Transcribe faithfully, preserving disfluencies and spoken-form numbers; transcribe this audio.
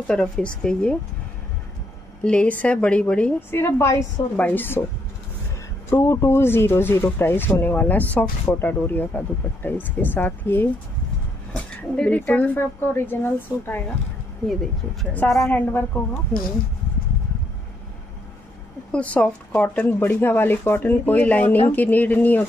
तरफ इसके ये लेस है बड़ी बड़ी। सिर्फ बाईस सौ। बाईस सौ, two two zero zero price होने वाला है। सॉफ्ट कोटा डोरिया का दुपट्टा इसके साथ ये। बिल्कुल आपका ओरिजिनल सूट आएगा। ये देखिए फ्रेंड्स, सारा हैंडवर्क होगा। बिल्कुल सॉफ्ट कॉटन, बढ़िया वाली कॉटन, कोई लाइनिंग की नीड नहीं होती।